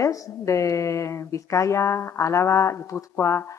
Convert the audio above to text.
De Vizcaya, Álava, Guipúzcoa,